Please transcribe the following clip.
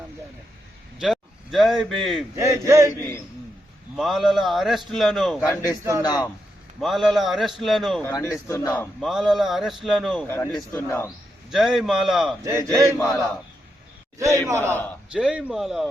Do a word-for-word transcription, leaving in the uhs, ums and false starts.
జై జై భీమ్. జై జై భీమ్. మాలల అరెస్టులను ఖండిస్తున్నాం. మాలల అరెస్టులను ఖండిస్తున్నాం. మాలల అరెస్టులను ఖండిస్తున్నాం. జై మాల. జై జై మాల. జై మాల. జై మాల.